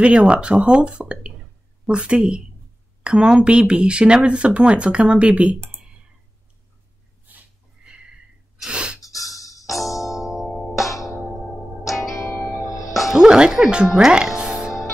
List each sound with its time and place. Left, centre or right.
0.0 s speech: centre
7.8 s a sound: centre
8.5 s gasp: centre
9.1 s music: centre
9.4 s music: left
9.7 s music: centre
10.9 s music: left
11.8 s music: centre
12.3 s music: left
12.6 s music: left
12.9 s music: centre
13.2 s speech: centre
13.9 s music: centre